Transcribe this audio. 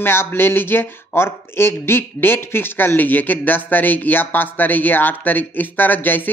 में आप ले लीजिए और एक डेट फिक्स कर लीजिए कि 10 तारीख या 5 तारीख या 8 तारीख, इस तरह जैसे।